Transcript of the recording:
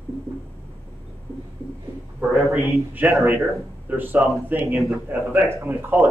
For every generator, there's something in the f of x. I'm going to call it.